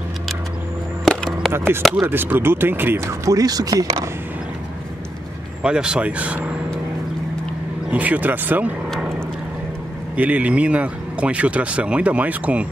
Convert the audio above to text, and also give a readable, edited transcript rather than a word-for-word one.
A textura desse produto é incrível. Por isso que, olha só isso. Infiltração, ele elimina com a infiltração, ainda mais com